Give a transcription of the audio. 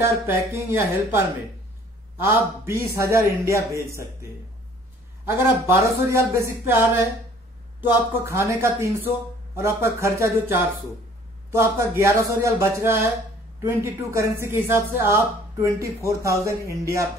Packing या helper में आप 20,000 इंडिया भेज सकते हैं। अगर आप 1200 रियाल बेसिक पे आ रहे हैं तो आपका खाने का 300 और आपका खर्चा जो 400, तो आपका 1100 रियाल बच रहा है। 22 करेंसी के हिसाब से आप 24,000 इंडिया।